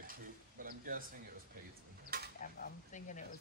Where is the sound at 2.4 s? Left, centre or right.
Left.